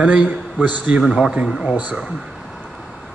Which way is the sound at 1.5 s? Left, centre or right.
Centre.